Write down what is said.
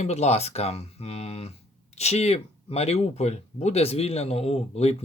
Будь ласка, чи Маріуполь буде звільнено у липні?